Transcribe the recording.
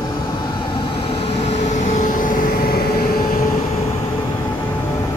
(no speech)